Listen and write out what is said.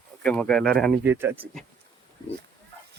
Okay மக்கா, எல்லாரையும் அனுப்பி வச்சாச்சு.